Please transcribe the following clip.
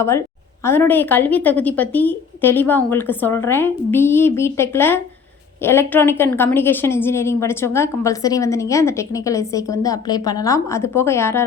தகவல். அதனுடைய கல்வி தகுதி பற்றி தெளிவாக உங்களுக்கு சொல்கிறேன். BE பிடெக்கில் electronic and communication engineering படித்தவங்க கம்பல்சரி வந்து நீங்கள் அந்த டெக்னிக்கல் எஸ்ஐக்கு வந்து அப்ளை பண்ணலாம். அது போக யார் யார்